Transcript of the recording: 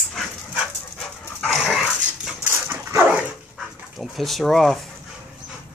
Don't piss her off.